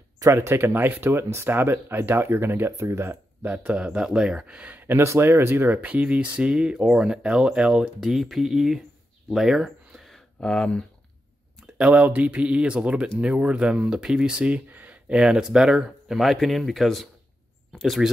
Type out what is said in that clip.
Try to take a knife to it and stab it. I doubt you're going to get through that layer. And this layer is either a PVC or an LLDPE layer. LLDPE is a little bit newer than the PVC, and it's better, in my opinion, because it's